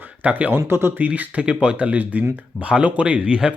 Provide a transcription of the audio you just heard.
তাকে অন্তত 30 থেকে 45 দিন ভালো করে রিহ্যাব।